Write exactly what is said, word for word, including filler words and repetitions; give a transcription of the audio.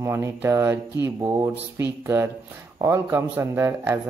Monitor, keyboard, speaker, all comes under as.